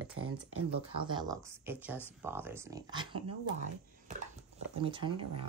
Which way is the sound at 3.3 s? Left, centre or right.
Right.